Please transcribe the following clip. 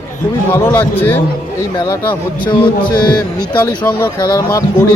খুবই ভালো লাগছে। এই মেলাটা হচ্ছে মিতালি সংঘ খেলার মাঠ, গড়িয়া।